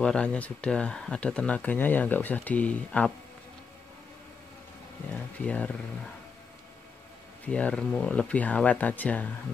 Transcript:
Suaranya sudah ada tenaganya ya nggak usah di up ya, biar lebih awet aja.